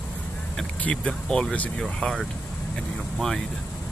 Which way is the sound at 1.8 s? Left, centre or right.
Centre.